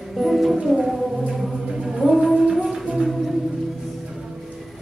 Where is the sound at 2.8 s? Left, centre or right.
Centre.